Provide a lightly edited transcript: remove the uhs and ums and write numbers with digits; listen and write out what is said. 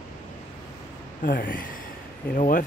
All right. You know what?